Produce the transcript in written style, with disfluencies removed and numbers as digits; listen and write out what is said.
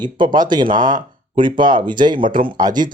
இப்போ பார்த்தீங்கன்னா குறிப்பாக விஜய் மற்றும் அஜித்.